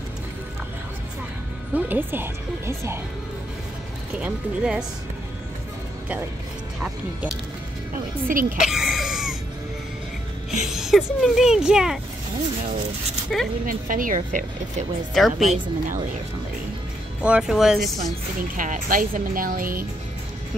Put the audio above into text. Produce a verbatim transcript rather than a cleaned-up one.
Oh, who's that? Who is it? Who is it? Okay, I'm gonna do this. Got like tap and get. Oh, it's Sitting Cat. It's an Indian cat. I don't know. It would have been funnier if it if it was uh, Derpy. Liza Minnelli or somebody. Or if it was this one, Sitting Cat. Liza Minnelli.